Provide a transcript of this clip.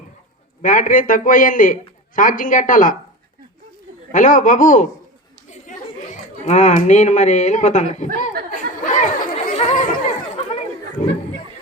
Battery తక్కువ అయ్యింది, charging కట్టాలా? హలో బాబు, నేను మరి వెళ్ళిపోతాను.